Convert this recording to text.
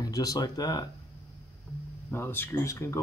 And just like that, now the screws can go